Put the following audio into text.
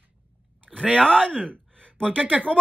Real. Porque es que cómo.